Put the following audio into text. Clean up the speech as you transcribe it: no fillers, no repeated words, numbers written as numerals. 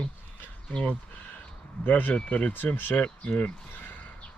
От. Даже перед цим ще.